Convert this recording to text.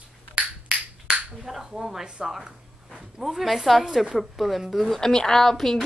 I got a hole in my sock. Move your My socks are purple and blue. I mean, ow, pink.